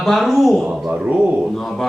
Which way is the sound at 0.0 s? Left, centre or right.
Centre.